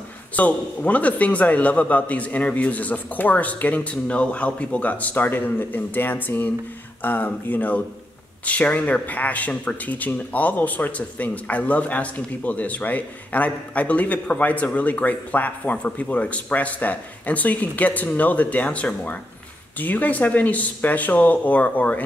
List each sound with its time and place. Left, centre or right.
0.4 s speech: centre